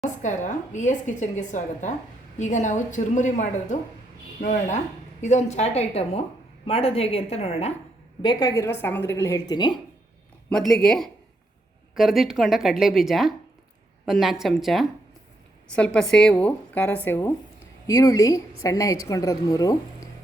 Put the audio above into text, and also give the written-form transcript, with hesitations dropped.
ನಮಸ್ಕಾರ, VS ಕಿಚನ್ಗೆ ಸ್ವಾಗತ. ಈಗ ನಾವು ಚುರುಮುರಿ ಮಾಡೋದು ನೋಡೋಣ. ಇದೊಂದು ಚಾಟ್ ಐಟಮು. ಮಾಡೋದು ಹೇಗೆ ಅಂತ ನೋಡೋಣ. ಬೇಕಾಗಿರುವ ಸಾಮಗ್ರಿಗಳು ಹೇಳ್ತೀನಿ. ಮೊದಲಿಗೆ ಕರಿದಿಟ್ಕೊಂಡ ಕಡಲೆ ಬೀಜ ಒಂದು 4 ಚಮಚ, ಸ್ವಲ್ಪ ಸೇವು, ಖಾರ ಸೇವು, ಈರುಳ್ಳಿ ಸಣ್ಣ ಹೆಚ್ಕೊಂಡಿರೋದು 3.